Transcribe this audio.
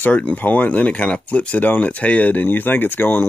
Certain point, then it kind of flips it on its head, and you think it's going